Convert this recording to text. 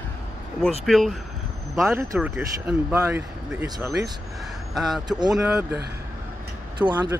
Was built by the Turkish and by the Israelis to honor the 200